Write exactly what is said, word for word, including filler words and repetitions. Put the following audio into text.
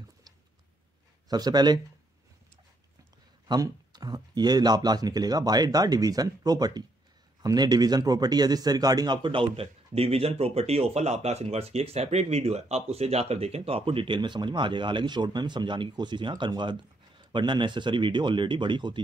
सबसे पहले हम ये लाप्लास निकलेगा by the division property. हमने डिवीजन प्रॉपर्टी, यदि इससे रिगार्डिंग आपको डाउट है, division property of a Laplace inverse की एक सेपरेट वीडियो है, आप उसे जाकर देखें तो आपको डिटेल में समझ में आ जाएगा। हालांकि शॉर्ट में मैं समझाने की कोशिश यहाँ करूंगा, वरना necessary video already बड़ी होती।